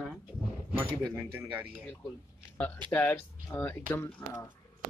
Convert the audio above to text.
बाकी well maintain गाड़ी है। बिल्कुल, टायर्स एकदम।